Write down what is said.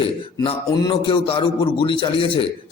না অন্য কেউ তার উপর গুলি চালিয়েছে।